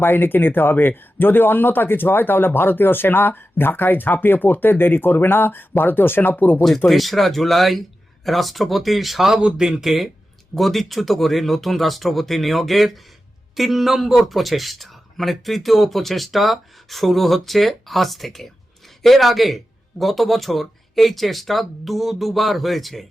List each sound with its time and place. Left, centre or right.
0.0 s speech: left
6.6 s speech: centre
9.4 s speech: centre
9.8 s speech: centre